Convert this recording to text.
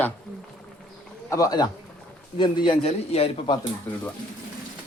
അപ്പോൾ അതാ ഇതെന്ത് ചെയ്യാന്ന് വെച്ചാൽ ഈ അരിപ്പ പാത്രത്തിൽ ഇടുക.